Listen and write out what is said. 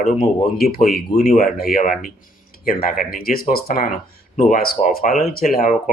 నడుము వంగిపోయి గూనివాడిని అయ్యేవాడిని. ఇందాకటి నుంచి చూస్తున్నాను, నువ్వు ఆ సోఫాలోంచి లేవకుండా.